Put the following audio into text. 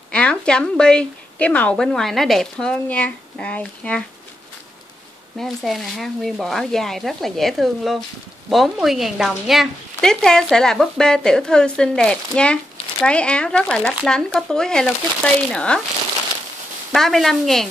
Áo chấm bi, cái màu bên ngoài nó đẹp hơn nha. Đây ha. Mấy em xem nè ha, nguyên bộ áo dài rất là dễ thương luôn. 40.000 đồng nha. Tiếp theo sẽ là búp bê tiểu thư xinh đẹp nha. Váy áo rất là lấp lánh, có túi Hello Kitty nữa. 35.000.